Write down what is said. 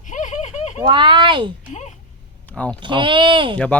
Y เอา K อย่าบัง.